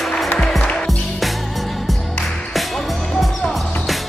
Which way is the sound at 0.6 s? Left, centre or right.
Left.